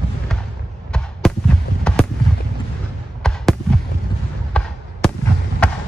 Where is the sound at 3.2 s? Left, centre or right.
Centre.